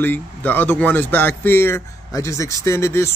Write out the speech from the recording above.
The other one is back there. I just extended this.